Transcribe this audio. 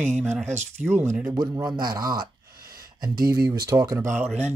And it has fuel in it. It wouldn't run that hot. And DV was talking about an